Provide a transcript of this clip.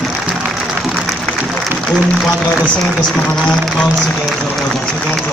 Un 4 de 7 descarregat pels xiquets de Reus. Els xiquets.